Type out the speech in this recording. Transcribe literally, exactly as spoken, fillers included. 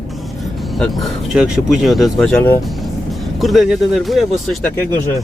Tak, chciałem się później odezwać, ale kurde, nie denerwuje was coś takiego, że